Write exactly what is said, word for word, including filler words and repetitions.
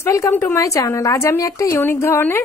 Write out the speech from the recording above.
Welcome to my channel. আজ আমি একটা ইউনিক ধরনের।